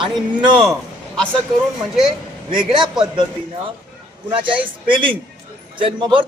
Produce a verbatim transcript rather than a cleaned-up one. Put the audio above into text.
आणि न असं करून, म्हणजे वेगळ्या पद्धतीनं कुणाच्याही स्पेलिंग जन्मभर.